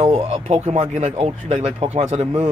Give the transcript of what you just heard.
A Pokemon game like Ultra, like Pokemon Sun and Moon.